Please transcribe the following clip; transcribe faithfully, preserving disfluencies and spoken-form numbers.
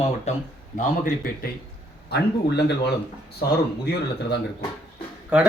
மாவட்டம் நாமகிரிப்பேட்டை அன்பு உள்ளங்கள் வாழும் சாரூன் முதியோர் இல்லத்தில் தாங்க இருக்கும். கடந்த.